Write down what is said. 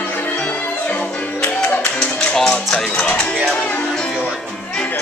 Oh, I'll tell you what. Yeah, I feel like.